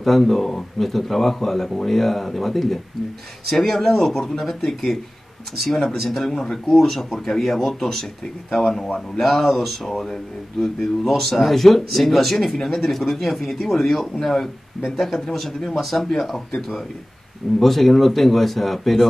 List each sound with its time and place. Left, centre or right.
0.0 s speech: centre
5.7 s speech: centre
7.1 s speech: centre
15.3 s speech: centre
17.6 s speech: centre